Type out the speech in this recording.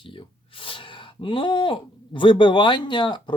Ну, вибивання.